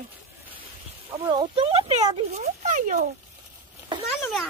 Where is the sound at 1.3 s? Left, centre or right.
Centre.